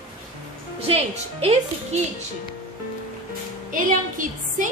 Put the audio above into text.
Gente, esse kit, ele é um kit